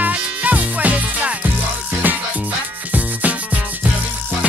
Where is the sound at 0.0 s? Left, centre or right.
Right.